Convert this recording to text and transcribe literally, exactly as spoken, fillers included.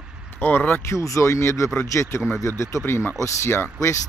Ho racchiuso i miei due progetti, come vi ho detto prima, ossia questo.